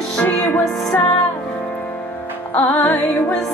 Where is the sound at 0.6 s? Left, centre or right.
Centre.